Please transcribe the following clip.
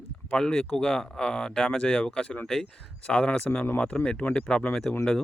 పళ్ళు ఎక్కువగా డ్యామేజ్ అయ్యే అవకాశాలు ఉంటాయి. సాధారణ సమయంలో మాత్రం ఎటువంటి ప్రాబ్లం అయితే ఉండదు.